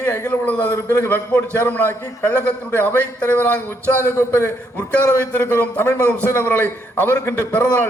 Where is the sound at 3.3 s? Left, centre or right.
Centre.